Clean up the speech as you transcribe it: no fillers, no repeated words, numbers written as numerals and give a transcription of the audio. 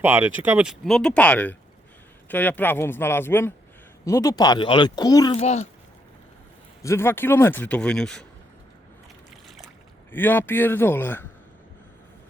Pary. Ciekawe, czy... No do pary. Czy ja prawą znalazłem? No do pary, ale kurwa. Ze 2 kilometry to wyniósł. Ja pierdolę.